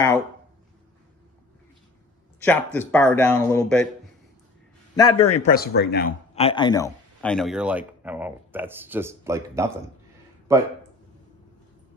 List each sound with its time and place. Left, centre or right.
2.4 s speech: centre
4.9 s speech: centre; by 6.1 s left
6.3 s speech: centre